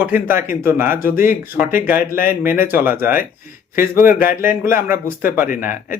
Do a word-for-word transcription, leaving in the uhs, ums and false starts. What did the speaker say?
কঠিন তা কিন্তু না, যদি সঠিক গাইডলাইন মেনে চলা যায়। ফেসবুকের গাইডলাইনগুলো আমরা বুঝতে পারি না।